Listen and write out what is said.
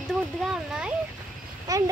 ముద్దుగా ఉన్నాయి. అండ్.